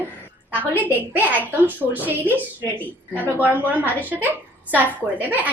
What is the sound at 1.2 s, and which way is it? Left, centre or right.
A woman's voice, right.